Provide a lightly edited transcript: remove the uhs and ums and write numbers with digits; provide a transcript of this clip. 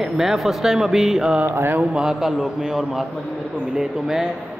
मैं first time अभी आया हूँ महाकाल लोक में और महात्मा जी मेरे को मिले, तो मैं।